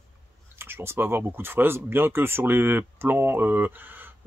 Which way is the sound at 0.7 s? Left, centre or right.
Right.